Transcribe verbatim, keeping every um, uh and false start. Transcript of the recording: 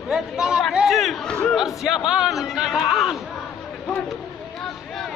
Wajib persiapan K K N.